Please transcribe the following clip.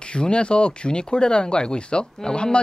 균에서 균이 콜레라는 거 알고 있어? 라고 한마디.